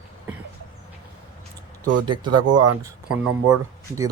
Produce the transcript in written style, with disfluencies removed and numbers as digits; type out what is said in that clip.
তো দেখতে থাকো, আর ফোন নম্বর দিয়ে।